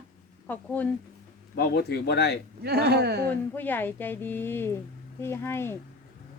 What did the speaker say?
ขอบคุณ บ่ถือบ่ได้ ขอบคุณผู้ใหญ่ใจดีที่ให้